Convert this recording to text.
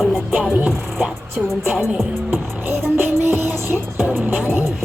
올라다리 딱 좋은 타이밍. 이건 비밀이야, 쉿, 우리만의.